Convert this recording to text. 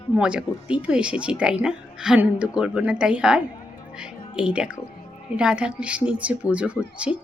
মজা করতেই তো এসেছি, তাই না? আনন্দ করবো না তাই হয়? এই দেখো, রাধাকৃষ্ণের যে পুজো হচ্ছে।